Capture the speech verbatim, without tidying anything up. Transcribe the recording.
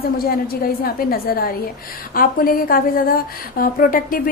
से मुझे energy guys यहाँ पे नजर आ रही है। आपको लेके काफी ज्यादा प्रोटेक्टिव भी।